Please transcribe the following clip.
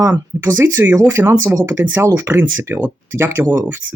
Позицію його фінансового потенціалу, в принципі, от як його.